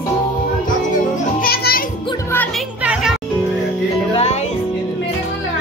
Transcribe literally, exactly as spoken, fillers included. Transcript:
Hey guys, good morning, welcome.